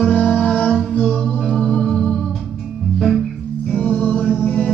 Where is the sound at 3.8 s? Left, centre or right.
Left.